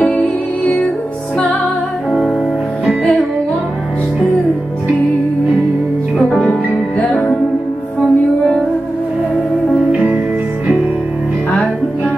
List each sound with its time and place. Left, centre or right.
0.0 s music: left
6.2 s music: left
8.0 s music: centre